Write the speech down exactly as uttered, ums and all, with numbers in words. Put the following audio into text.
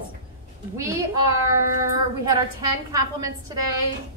We are, we had our ten compliments today.